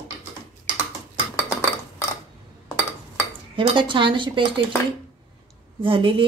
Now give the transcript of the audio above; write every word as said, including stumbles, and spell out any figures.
हे बघा, छान अशी पेस्ट याची झालेली.